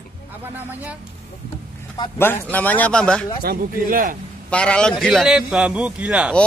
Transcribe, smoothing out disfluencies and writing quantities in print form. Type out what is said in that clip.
Apa namanya? Mbah, namanya apa, Mbah? Bambu gila. Paralon gila. Relay bambu gila. Oh.